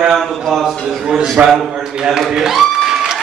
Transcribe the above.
Round of applause for this gorgeous bridal party we have up here.